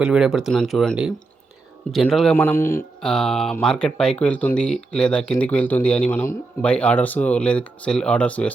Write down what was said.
Video పెడుతున్నాను చూడండి. జనరల్గా మనం మార్కెట్ పైకి వెళ్తుంది లేదా కిందికి వెళ్తుంది అని మనం బై ఆర్డర్స్ లేదా సెల్ ఆర్డర్స్ వేస్తాం.